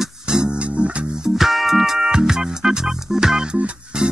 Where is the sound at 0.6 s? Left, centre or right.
Right.